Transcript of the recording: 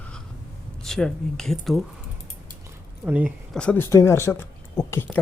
चावी घेतो. आणि कसा दिसतोय मी आरशात? ओके.